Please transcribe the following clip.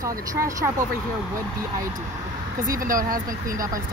The trash trap over here would be ideal, because even though it has been cleaned up, I still